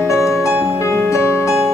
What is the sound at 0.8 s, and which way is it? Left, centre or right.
Music, left.